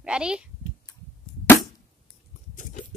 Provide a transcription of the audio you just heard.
Ready?